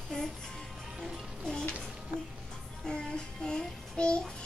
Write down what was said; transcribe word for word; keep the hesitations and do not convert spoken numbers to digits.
B.